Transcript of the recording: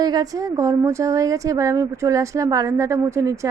হয়ে গেছে, ঘর মোছা হয়ে গেছে। এবার আমি চলে আসলাম বারান্দাটা মুছে নিচ্ছি।